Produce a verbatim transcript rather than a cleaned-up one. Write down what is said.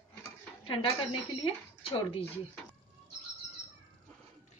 ठंडा करने के लिए छोड़ दीजिए।